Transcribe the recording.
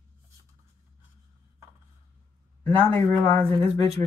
Now they realizing this bitch was